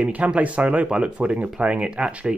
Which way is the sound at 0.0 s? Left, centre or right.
Right.